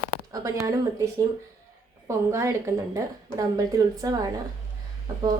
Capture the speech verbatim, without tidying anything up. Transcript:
അപ്പോൾ ഞാനും മുത്തശ്ശിയും പൊങ്കാല എടുക്കുന്നുണ്ട്. ഇവിടെ അമ്പലത്തിൽ ഉത്സവമാണ്. അപ്പോൾ.